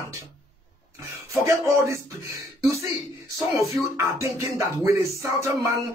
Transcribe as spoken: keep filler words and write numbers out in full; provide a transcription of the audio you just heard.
Forget all this. You see, some of you are thinking that when a southern man